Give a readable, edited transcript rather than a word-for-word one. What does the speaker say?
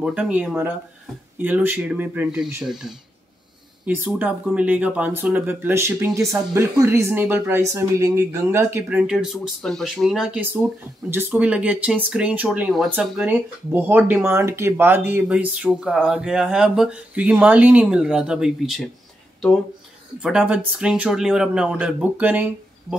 Bottom. ये हमारा yellow shade में प्रिंटेड शर्ट है। ये सूट आपको मिलेगा 590 प्लस शिपिंग के साथ, बिल्कुल रीजनेबल प्राइस में मिलेंगे। गंगा के printed suit, spun pashmina के सूट, जिसको भी लगे अच्छे स्क्रीनशॉट लें, व्हाट्सअप करें। बहुत डिमांड के बाद ये भाई स्टॉक आ गया है अब, क्योंकि माल ही नहीं मिल रहा था भाई पीछे। तो फटाफट स्क्रीनशॉट लें और अपना ऑर्डर बुक करें।